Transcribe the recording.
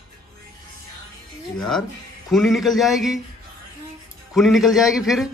यार खूनी निकल जाएगी, खूनी निकल जाएगी फिर।